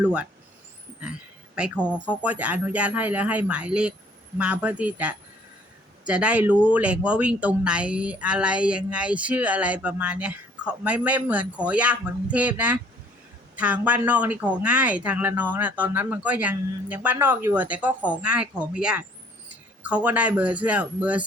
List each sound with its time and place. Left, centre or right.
0.0 s speech: centre